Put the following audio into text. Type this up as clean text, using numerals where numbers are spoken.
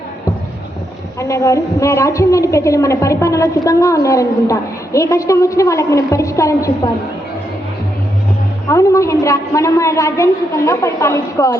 అన్నగారు, మన రాజ్యంలోని ప్రజలు మన పరిపాలనలో సుఖంగా ఉన్నారనుకుంటా. ఏ కష్టం వచ్చినా వాళ్ళకి మనం పరిష్కారం చూపాలి. అవును మహేంద్ర, మనం మన రాజ్యాన్ని సుఖంగా పరిపాలించుకోవాలి.